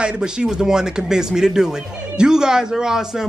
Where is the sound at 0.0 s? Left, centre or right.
Centre.